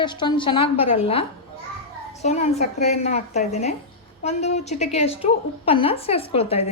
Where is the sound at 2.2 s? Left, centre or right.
Left.